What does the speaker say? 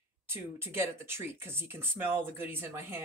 to get at the treat because he can smell the goodies in my hand.